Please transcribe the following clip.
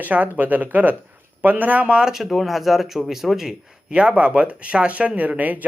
आदेशात बदल करत 15 मार्च 2024 रोजी याबाबत शासन निर्णय.